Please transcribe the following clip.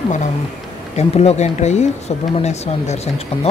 మనం టెంపుల్లోకి ఎంటర్ అయ్యి సుబ్రహ్మణ్య స్వామి దర్శించుకుందాం.